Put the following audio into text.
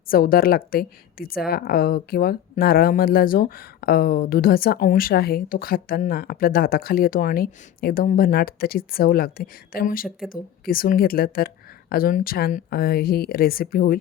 चवदार लागते. तिचा किंवा नारळामधला जो दुधाचा अंश आहे तो खाताना आपल्या दाताखाली येतो आणि एकदम भन्नाट त्याची चव लागते. त्यामुळे शक्यतो किसून घेतलं तर अजून छान ही रेसिपी होईल.